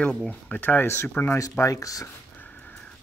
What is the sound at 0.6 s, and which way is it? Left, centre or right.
Speech, left.